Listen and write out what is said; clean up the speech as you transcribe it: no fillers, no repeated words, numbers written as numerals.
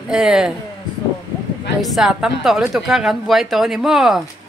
E pawisa tam tawh lutuk kha kan buai tawh a ni maw.